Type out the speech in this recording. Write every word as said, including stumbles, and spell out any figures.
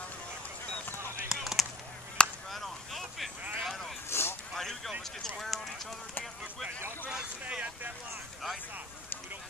Right on. Right on. All right, here we go. Let's get square on each other again real quick. Y'all try to stay at that line. All right. We don't.